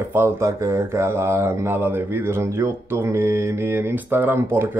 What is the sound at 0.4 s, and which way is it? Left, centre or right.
Speech, right.